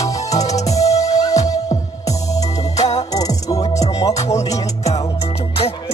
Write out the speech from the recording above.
ចំការអូនស្គួរច្រមុះអូនរៀងកោងចង្កេះ។